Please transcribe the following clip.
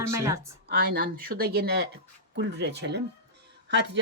Marmelat. Aynen. Şu da yine gül reçelim. Hatice.